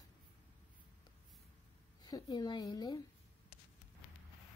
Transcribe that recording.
Ina ene.